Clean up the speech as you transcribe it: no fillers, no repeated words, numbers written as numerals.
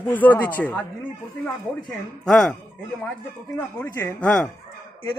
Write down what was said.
পুজো দিচ্ছে। আর যিনি প্রতিমা গড়ছেন, হ্যাঁ, এই যে মায়ের যে প্রতিমা করেছেন, হ্যাঁ।